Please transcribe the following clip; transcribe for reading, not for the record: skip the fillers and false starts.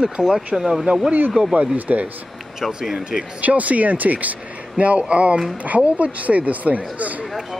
The collection of, now what do you go by these days? Chelsea Antiques. Chelsea Antiques. Now, how old would you say this thing is?